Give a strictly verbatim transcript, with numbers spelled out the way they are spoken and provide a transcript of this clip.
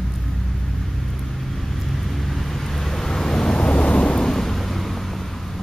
(no speech)